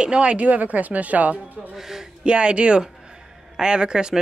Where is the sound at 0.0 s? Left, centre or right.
Right.